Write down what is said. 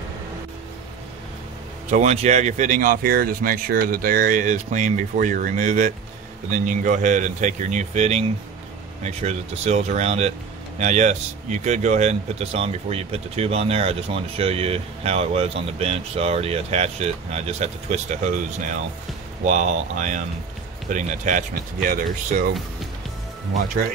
So once you have your fitting off here, just make sure that the area is clean before you remove it. But then you can go ahead and take your new fitting, make sure that the seal's around it. Now yes, you could go ahead and put this on before you put the tube on there. I just wanted to show you how it was on the bench, so I already attached it, and I just have to twist the hose now while I am putting the attachment together. So watch right.